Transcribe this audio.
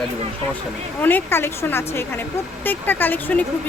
দিবেন, সমস্যা নেই। অনেক কালেকশন আছে এখানে, প্রত্যেকটা কালেকশনই খুবই।